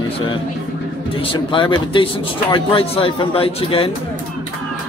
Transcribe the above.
He's a decent player with a decent strike. Great save from Bache again.